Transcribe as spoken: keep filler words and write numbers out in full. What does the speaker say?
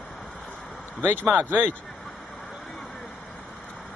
Wyjdź, Max, wyjdź!